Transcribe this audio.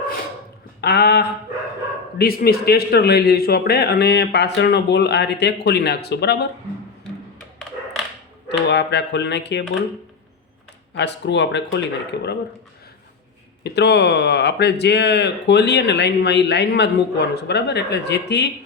આ dismiss tester લઈ લઈશું આપણે અને પાછળનો બોલ આ રીતે ખોલી નાખશું, બરાબર? તો આપણે આ ખોલી નાખીએ બોલ. આ સ્ક્રૂ આપણે ખોલી નાખ્યો, બરાબર? મિત્રો, આપણે જે ખોલીએ ને લાઇનમાં, એ લાઇનમાં જ મૂકવાનું છે, બરાબર? એટલે જેથી